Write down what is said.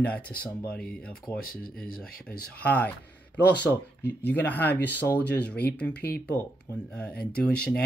That to somebody, of course, is high. But also, you're going to have your soldiers raping people and doing shenanigans.